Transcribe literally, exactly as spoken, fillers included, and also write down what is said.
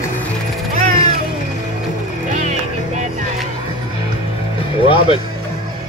Oh, dang, is that nice. Robert.